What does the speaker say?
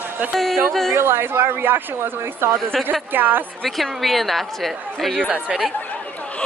Don't realize what our reaction was when we saw this. We just gasped. We can reenact it. Are you guys ready?